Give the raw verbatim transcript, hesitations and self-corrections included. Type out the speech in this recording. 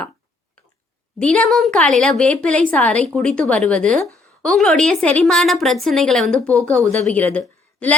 தினமும் காலையில் வேப்பிலை சாறை குடித்து வருவது உங்களுடைய செரிமான பிரச்சனைகளை வந்து போக்க உதவுகிறது. இதில்.